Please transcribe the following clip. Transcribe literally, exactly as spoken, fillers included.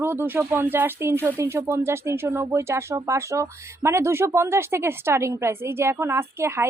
দুশো পঞ্চাশ, তিনশো, তিনশো পঞ্চাশ, তিনশো নব্বই, চারশো, পাঁচশো, মানে দুশো পঞ্চাশ থেকে স্টার্টিং প্রাইস। এই যে এখন আজকে হাই।